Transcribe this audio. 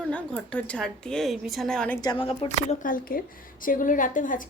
না, ঘরটর ঝাড় দিয়ে এই বিছানায় অনেক জামা কাপড় ছিল কালকে, সেগুলো রাতে ভাঁজ।